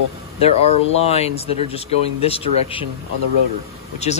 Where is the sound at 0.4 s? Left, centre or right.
Left.